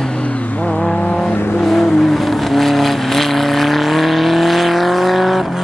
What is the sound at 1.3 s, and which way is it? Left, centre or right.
Vehicle, left.